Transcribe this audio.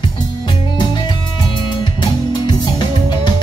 (no speech)